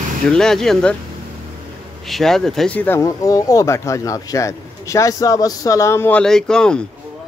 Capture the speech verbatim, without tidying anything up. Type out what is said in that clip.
जुलने हैं जी अंदर। शायद इत्थे सी ते हून ओह् ओह् बैठा जनाब शायद। शाहिद साहब, अस्सलाम वालेकुम।